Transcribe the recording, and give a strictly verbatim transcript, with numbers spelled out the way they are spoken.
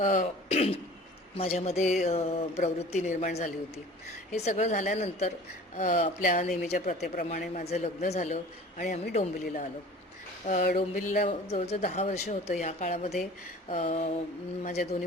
माझ्यामध्ये प्रवृत्ती निर्माण झाली होती. हे सगळं झाल्यानंतर आपल्या नेहमीच्या प्रथेप्रमाणे माझं लग्न झालं आणि आम्ही डोंबिवलीला आलो. डोंबिवलीला जवळजवळ दहा वर्ष होतं. या काळामध्ये माझ्या दोन्ही.